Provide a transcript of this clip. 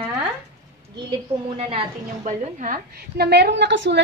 Gilid po muna natin yung balon ha, na merong nakasulat.